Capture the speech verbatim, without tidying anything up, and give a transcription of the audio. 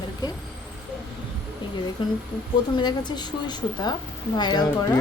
এই যে দেখুন, প্রথমে দেখাচ্ছে সুই সুতা ভাইরাল করা।